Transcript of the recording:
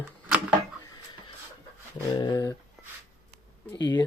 І.